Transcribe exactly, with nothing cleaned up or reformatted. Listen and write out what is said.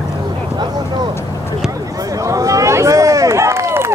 Nice.